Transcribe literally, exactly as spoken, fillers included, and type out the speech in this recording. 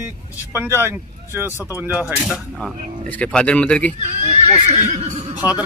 छपंजा inch सतवंजा height है। हाँ, इसके फादर मदर की? उसकी फादर।